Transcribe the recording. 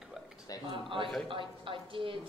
Correct. I did.